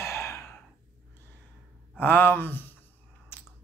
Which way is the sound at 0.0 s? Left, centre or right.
Left.